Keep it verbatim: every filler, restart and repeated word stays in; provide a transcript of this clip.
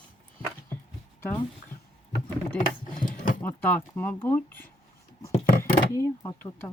Так, десь отак, мабуть. І отут.